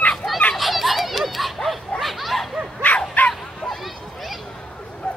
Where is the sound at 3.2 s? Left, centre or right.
Left.